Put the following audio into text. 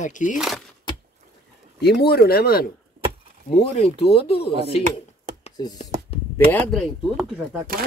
Aqui. E muro, né, mano? Muro em tudo, assim, pedra em tudo, que já tá quase.